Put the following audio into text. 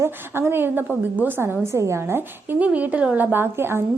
അങ്ങനെ ഇരുന്നപ്പോൾ big boss announce ചെയ്യാണ്, ഇനി വീട്ടിലുള്ള ബാക്കി 5